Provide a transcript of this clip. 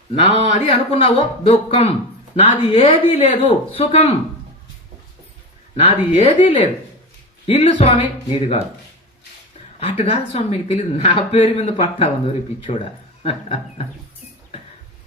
నాది అనుకున్నావో దుఃఖం, నాది ఏదీ లేదు సుఖం, నాది ఏదీ లేదు. ఇల్లు స్వామి నీది కాదు. అటు కాదు స్వామి, మీకు తెలియదు, నా పేరు మీద పట్టా ఉంది. ఒరే పిచ్చోడా.